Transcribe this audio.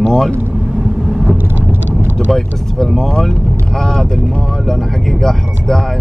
مول، دبي فيستيفال مول. هذا المول أنا حقيقة احرص دائما.